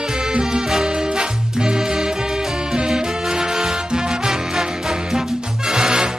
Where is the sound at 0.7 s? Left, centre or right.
Centre.